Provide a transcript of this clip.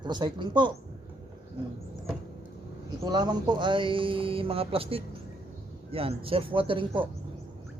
Recycling po. Ito lamang po ay mga plastic. Yan, self-watering po.